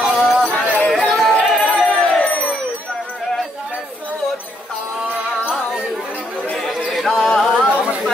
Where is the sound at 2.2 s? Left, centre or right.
Left.